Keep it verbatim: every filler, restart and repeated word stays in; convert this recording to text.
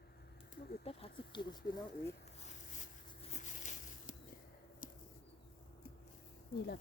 บ่อึดแต่ผักสิกินพี่น้องเอ๋ย นี่ล่ะ